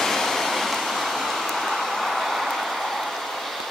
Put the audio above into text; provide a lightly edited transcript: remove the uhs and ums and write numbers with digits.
(no speech)